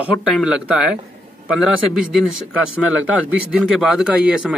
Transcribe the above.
बहुत टाइम लगता है, 15 से 20 दिन का समय लगता है। 20 दिन के बाद का ये समय।